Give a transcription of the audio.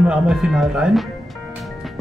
Wir einmal final rein.